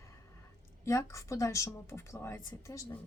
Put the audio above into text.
Як в подальшому повпливає цей тиждень?